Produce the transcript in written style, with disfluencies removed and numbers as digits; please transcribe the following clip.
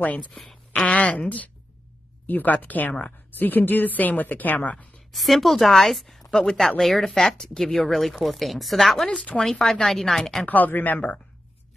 Planes, and you've got the camera. So you can do the same with the camera. Simple dies, but with that layered effect, give you a really cool thing. So that one is $25.99 and called Remember.